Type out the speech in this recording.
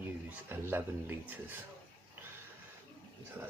Use 11 litres. So